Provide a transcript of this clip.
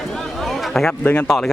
ไปครับเดินกันต่อเลยครับ